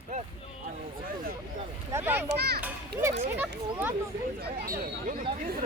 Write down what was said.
나도 안 먹. 근데 제가 좋아도.